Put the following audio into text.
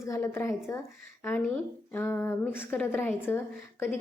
घालत राहायचं आणि मिक्स करत राहायचं. कधी.